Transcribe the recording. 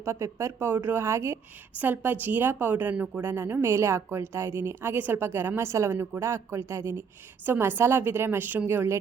Pepper powder ಹಾಗೆ ಸ್ವಲ್ಪ ಜೀರಾ ಪೌಡ್ರನ್ನು ಕೂಡ ನಾನು ಮೇಲೆ ಹಾಕ್ಕೊಳ್ತಾ ಇದ್ದೀನಿ. ಹಾಗೆ ಸ್ವಲ್ಪ ಗರಂ ಮಸಾಲವನ್ನು ಕೂಡ ಹಾಕ್ಕೊಳ್ತಾ ಇದ್ದೀನಿ. ಸೊ ಮಸಾಲ ಬಿದ್ದರೆ ಮಶ್ರೂಮ್ಗೆ ಒಳ್ಳೆ.